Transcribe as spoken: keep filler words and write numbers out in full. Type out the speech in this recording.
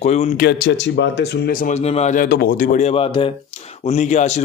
कोई उनकी अच्छी अच्छी बातें सुनने समझने में आ जाए तो बहुत ही बढ़िया बात है। उन्हीं के आशीर्वाद।